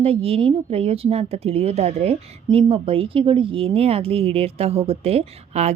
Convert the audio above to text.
ಏನೇನು ಪ್ರಯೋಜನ ಅಂತ ತಿಳಿಯೋದಾದರೆ ನಿಮ್ಮ ಬಯಕೆಗಳು ಏನೇ ಆಗಲಿ ಈಡೇರ್ತಾ ಹೋಗುತ್ತೆ. ಹಾಗೆ.